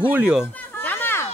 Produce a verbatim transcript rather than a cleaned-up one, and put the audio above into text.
Julio.